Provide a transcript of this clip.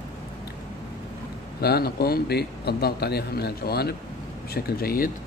الآن نقوم بالضغط عليها من الجوانب بشكل جيد.